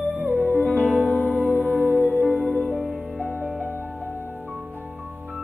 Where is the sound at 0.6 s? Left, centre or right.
Left.